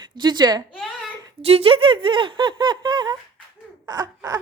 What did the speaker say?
Cüce. Cüce dedi.